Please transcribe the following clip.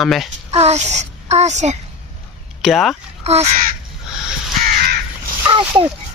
नाम है? आसिफ। क्या? आसिफ। आसिफ।